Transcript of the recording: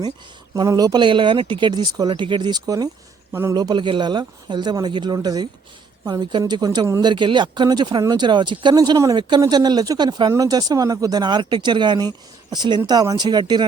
మనం లోపలికి వెళ్ళగానే టికెట్ తీసుకోవాలి. టికెట్ తీసుకొని మనం లోపలికి వెళ్ళాలా. వెళ్తే మనకి ఇట్లా ఉంటుంది. మనం ఇక్కడ నుంచి కొంచెం ముందరికి వెళ్ళి అక్కడ నుంచి ఫ్రంట్ నుంచి రావచ్చు. ఇక్కడ నుంచి మనం ఎక్కడి నుంచి అయినా వెళ్ళొచ్చు, కానీ ఫ్రంట్ నుంచి వస్తే మనకు దాని ఆర్కిటెక్చర్ కానీ అసలు ఎంత మంచిగా కట్టిరు.